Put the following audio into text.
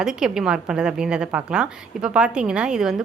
அதுக்கு எப்படி மார்க் பண்ணுறது அப்படின்றத பார்க்கலாம். இப்போ பார்த்தீங்கன்னா இது வந்து